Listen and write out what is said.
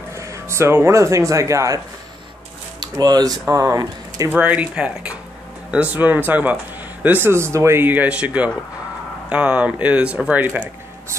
So one of the things I got was a variety pack. And this is what I'm going to talk about. This is the way you guys should go, is a variety pack.